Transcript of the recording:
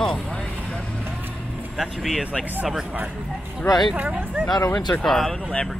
Oh. That should be his like summer car. Right. Not a winter car. It was a Lamborghini.